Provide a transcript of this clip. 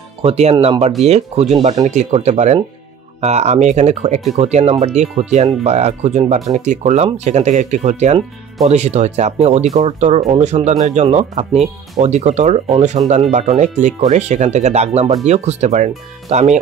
খতিয়ান নাম্বার দিয়ে খুঁজুন বাটনে ক্লিক করতে পারেন। আমি এখানে একটি খতিয়ান নাম্বার দিয়ে খতিয়ান বা খুঁজুন বাটনে ক্লিক করলাম, সেখান থেকে একটি খতিয়ান প্রদর্শিত হয়েছে। আপনি অধিকতর অনুসন্ধানের জন্য আপনি অধিকতর অনুসন্ধান বাটনে ক্লিক করে সেখান থেকে দাগ নাম্বার দিয়েও খুঁজতে পারেন। তো আমি